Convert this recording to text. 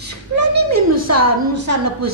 La nimeni nu s-anãpãsit.